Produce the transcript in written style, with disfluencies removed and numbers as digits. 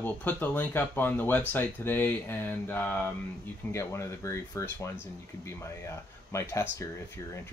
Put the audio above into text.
We'll put the link up on the website today, and you can get one of the very first ones, and you can be my tester if you're interested.